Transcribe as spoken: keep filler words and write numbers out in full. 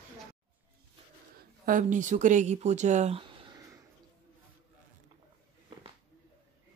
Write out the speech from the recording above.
अब निशु करेगी पूजा।